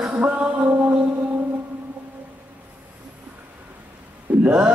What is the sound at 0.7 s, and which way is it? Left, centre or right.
Mantra, right.